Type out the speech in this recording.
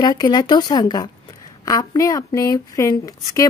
केला तो सांगा. आपने अपने फ्रेंड्स के।